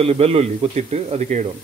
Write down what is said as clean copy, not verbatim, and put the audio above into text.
ಬೆಳ್ಳುಳ್ಳಿ ಕೊತ್ತಿಟ್ಟು ಅದಕ್ಕೆ ಇಡೋಣ.